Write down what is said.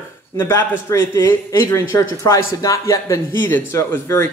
in the baptistry at the Adrian Church of Christ had not yet been heated, so it was very